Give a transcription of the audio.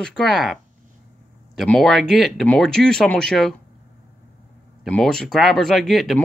Subscribe. The more I get, the more juice I'm going to show. The more subscribers I get, the